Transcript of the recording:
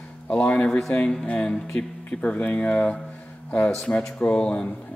Align everything and keep everything symmetrical and